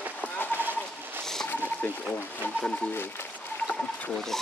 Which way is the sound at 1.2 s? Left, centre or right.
Centre.